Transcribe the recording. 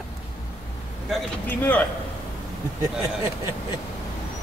Kijk eens, een primeur.